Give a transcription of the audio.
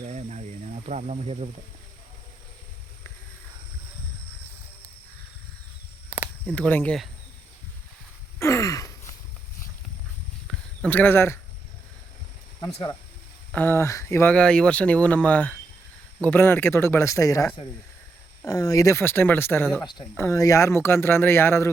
ನಾವು ಏನೇನೋ ಪ್ರಾಬ್ಲಮ್ ಹೇಳ್ಬಿಟ್ಟು. ನಿಂತ್ಕೊಳ್ಳಿ ಹಂಗೆ. ನಮಸ್ಕಾರ ಸರ್. ನಮಸ್ಕಾರ. ಇವಾಗ ಈ ವರ್ಷ ನೀವು ನಮ್ಮ ಗೊಬ್ಬರನ ಅಡಿಕೆ ತೋಟಕ್ಕೆ ಬಳಸ್ತಾ ಇದ್ದೀರಾ? ಸರಿ. ಇದೇ ಫಸ್ಟ್ ಟೈಮ್ ಬಳಸ್ತಾ ಇರೋದು? First time. ಯಾರ ಮುಖಾಂತರ ಅಂದರೆ ಯಾರಾದರೂ?